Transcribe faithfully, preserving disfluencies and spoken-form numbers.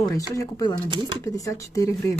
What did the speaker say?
Що ж я купила на двісті п'ятдесят чотири гривні?